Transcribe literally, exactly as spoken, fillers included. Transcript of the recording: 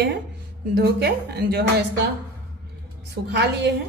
धो के जो है इसका सुखा लिए हैं।